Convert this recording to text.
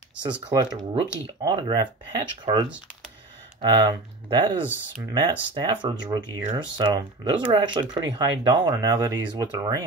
It says collect rookie autograph patch cards. That is Matt Stafford's rookie year, so those are actually pretty high dollar now that he's with the Rams.